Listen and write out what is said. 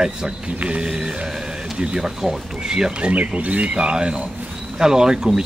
Di raccolto, sia come produttività e no. E allora.